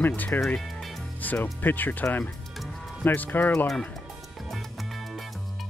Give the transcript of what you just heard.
Commentary. So, picture time. Nice car alarm.